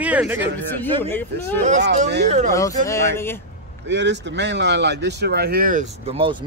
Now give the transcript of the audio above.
Here, nigga. See you, nigga. This shit wild, man. Here, though, you know what I'm saying, nigga? Yeah, this the main line. Like, this shit right here is the most.